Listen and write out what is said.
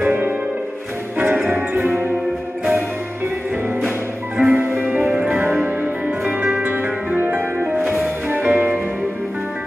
(no speech)